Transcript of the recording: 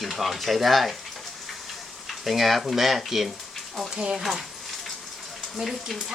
กลิ่นหอมใช้ได้ เป็นไงครับคุณแม่กิน โอเคค่ะ ไม่ได้กิน